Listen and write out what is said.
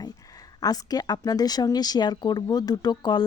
আজকে আপনাদের সঙ্গে শেয়ার করব দুটো কলা।